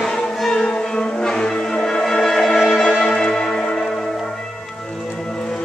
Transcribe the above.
(no speech)